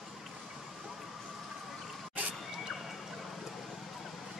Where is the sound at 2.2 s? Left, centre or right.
Right.